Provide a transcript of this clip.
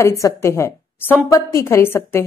खरीद सकते हैं, संपत्ति खरीद सकते।